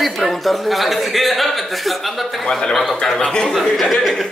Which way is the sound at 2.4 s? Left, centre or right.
Centre.